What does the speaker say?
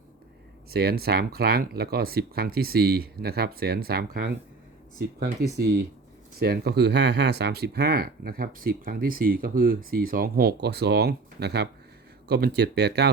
แสน3ครั้งแล้วก็ 10 ครั้งที่4นะครับแสน3ครั้ง 10 ครั้งที่ 4 แสนก็คือ 5 5 35นะครับ10 ครั้งที่ 4 ก็คือ 4 2 6 ก็2นะครับ ก็เป็น 7 8 9